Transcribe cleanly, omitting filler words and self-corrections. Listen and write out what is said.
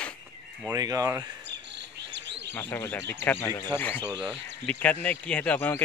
মৰিগাঁৱৰ মাছৰ বজাৰ, বিখ্যাত মাছৰ বজাৰ। বিখ্যাত মাছৰ বজাৰ। বিখ্যাত নে কি সেইটো আপোনালোকে।